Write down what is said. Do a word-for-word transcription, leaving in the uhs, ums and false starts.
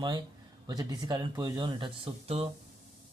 বলছে DC current প্রয়োজন, এটা হচ্ছে সত্য।